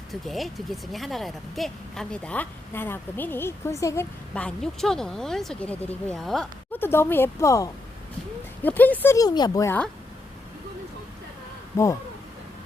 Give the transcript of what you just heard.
두 개 중에 하나가 여러분께 갑니다. 나나코 미니 군생은 16,000원 소개를 해드리고요. 이것도 너무 예뻐. 이거 팽스리움이야 뭐야? 뭐?